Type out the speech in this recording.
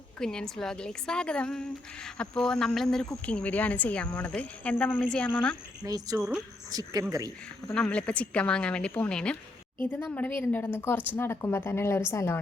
കുഞ്ഞൻസ് വ്ലോഗിലേക്ക് സ്വാഗതം. അപ്പോൾ നമ്മളിന്നൊരു cooking video ആണ് ചെയ്യാൻ പോണത്. എന്താ മമ്മി ചെയ്യാൻ പോണ? നെയ്ച്ചോറും ചിക്കൻ കറിയും. അപ്പോൾ നമ്മളിപ്പോൾ ചിക്കൻ വാങ്ങാൻ വേണ്ടി പോണേന്. ഇത് നമ്മുടെ വീടിന്റെ അവിടെ നിന്ന് കുറച്ച് നടക്കുമ്പോൾ തന്നെയുള്ള ഒരു സ്ഥലമാണ്.